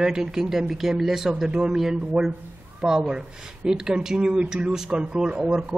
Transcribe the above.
United Kingdom became less of the dominant world power. It continued to lose control over.